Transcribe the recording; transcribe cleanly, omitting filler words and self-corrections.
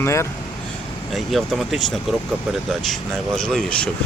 І автоматична коробка передач. Найважливіше.